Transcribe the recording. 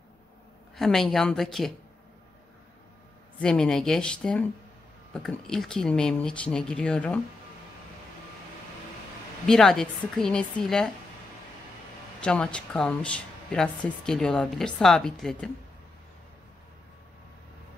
Hemen yandaki zemine geçtim. Bakın ilk ilmeğimin içine giriyorum. Bir adet sık iğnesiyle cam açık kalmış. Biraz ses geliyor olabilir. Sabitledim.